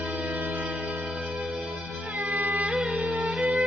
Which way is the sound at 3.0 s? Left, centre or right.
Right.